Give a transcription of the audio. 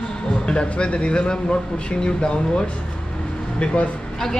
And that's why the reason I'm not pushing you downwards, because